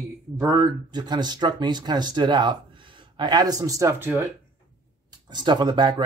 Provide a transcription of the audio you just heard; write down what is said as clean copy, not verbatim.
Bird just kind of struck me, kind of stood out. I added some stuff to it. Stuff on the back.